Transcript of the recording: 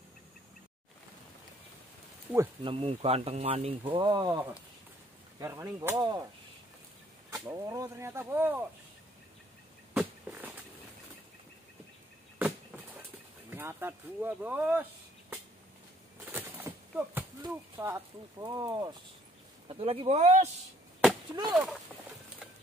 Wah, nemu ganteng maning, bos. Biar maning, bos. Loro ternyata, bos. Ternyata dua, bos. Gebluk satu, bos. Satu lagi, bos. Jeluk.